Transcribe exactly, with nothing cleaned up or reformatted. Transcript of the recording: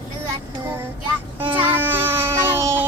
เลือนทุกอย่างจากที่